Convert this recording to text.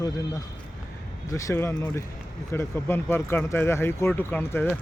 ದೃಶ್ಯಗಳನ್ನು ನೋಡಿ. ಈ ಕಡೆ ಕಬ್ಬನ್ ಪಾರ್ಕ್ ಕಾಣ್ತಾ ಇದೆ, ಹೈಕೋರ್ಟು ಕಾಣ್ತಾ ಇದೆ.